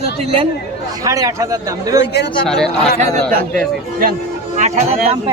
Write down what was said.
দিলেন 8,500 দাম দেবেন। 8,500। 8,000 দাম। 8,000 দাম।